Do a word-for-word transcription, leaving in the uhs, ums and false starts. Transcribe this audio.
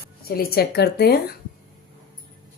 चलिए चेक करते हैं।